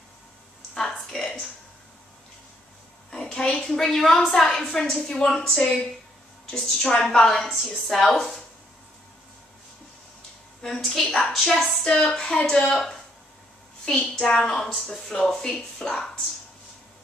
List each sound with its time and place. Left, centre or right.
0.7 s a sound: centre
3.1 s a woman's voice: centre
10.6 s a woman's voice: centre
11.8 s speech: centre